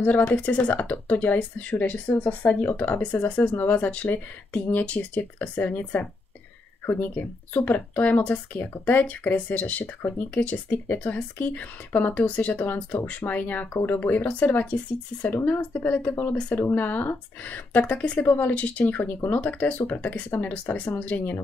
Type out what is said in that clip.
Konzervativci se, a to dělají všude, že se zasadí o to, aby se zase znova začaly týdně čistit silnice, chodníky. Super, to je moc hezký, jako teď v krizi řešit chodníky čistý, je to hezký. Pamatuju si, že tohle to už mají nějakou dobu. I v roce 2017, kdy byly ty volby 17, tak taky slibovali čištění chodníků. No tak to je super, taky se tam nedostali samozřejmě. No.